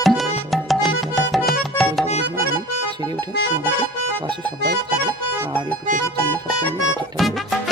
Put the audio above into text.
সেভাবে সবাই like, comment, share, subscribe করে যাও বন্ধুরা। আমি সেরে উঠে তোমাদেরকে পাশে সবাই থাকবো। আর ইউটিউব, ফেসবুক চ্যানেলে সব চ্যানেলে আবার ঠিকঠাকভাবে।